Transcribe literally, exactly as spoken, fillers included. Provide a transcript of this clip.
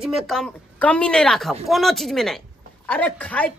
में कम कमी नहीं राखब, कोनो चीज में नहीं। अरे खाए।